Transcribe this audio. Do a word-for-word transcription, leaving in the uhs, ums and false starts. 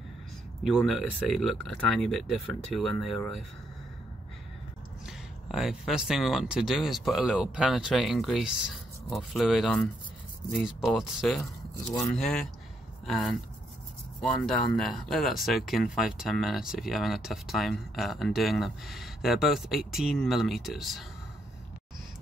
You will notice they look a tiny bit different too when they arrive. Alright, first thing we want to do is put a little penetrating grease or fluid on these bolts here. There's one here and one down there. Let that soak in five to ten minutes if you're having a tough time uh, undoing them. They're both eighteen millimeters.